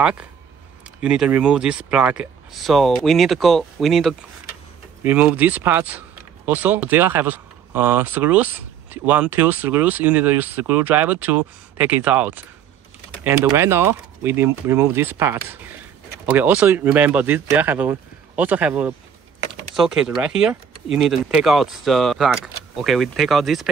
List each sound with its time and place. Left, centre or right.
0.0 s speech: centre